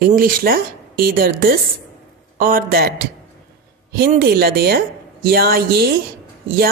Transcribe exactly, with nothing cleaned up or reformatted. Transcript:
இங்கிலீஷில் either this or that. ஹிந்தியில் அதைய யா ஏ. யா.